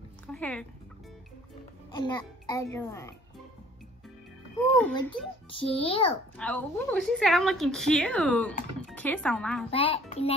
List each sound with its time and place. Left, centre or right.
0.3 s speech: centre
1.9 s a child's voice: centre
4.7 s a woman's voice: centre
5.5 s a child's voice: centre
6.3 s a woman's voice: centre
9.7 s a child's voice: centre